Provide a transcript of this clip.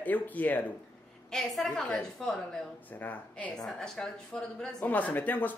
Eu quero. É, será que ela não é de fora, Léo? Será? É, será? Acho que ela é de fora do Brasil. Vamos lá, Samir. Tem algumas